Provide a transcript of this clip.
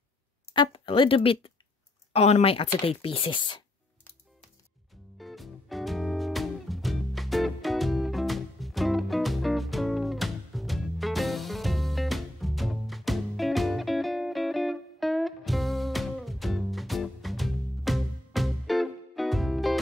Add a little bit on my acetate pieces.